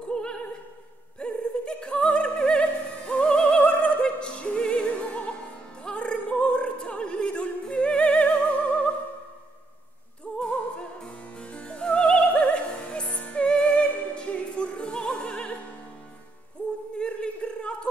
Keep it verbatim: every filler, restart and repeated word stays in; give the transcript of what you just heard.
Per vendicarmi ora deggio dar morte all'idol mio. Dove, dove mi spingi furore, punir l'ingrato.